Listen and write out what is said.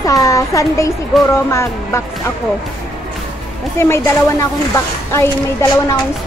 Sa Sunday siguro mag-box ako. Kasi may dalawa na akong box, ay may dalawa na akong.